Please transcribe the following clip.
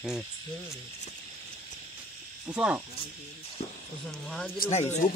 புசுவானோ?